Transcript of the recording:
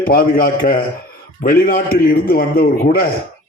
பாதுகாக்க வெளிநாட்டில் இருந்து வந்தவர் கூட.